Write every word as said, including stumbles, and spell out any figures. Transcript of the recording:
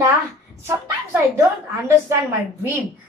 Sometimes I don't understand my dream.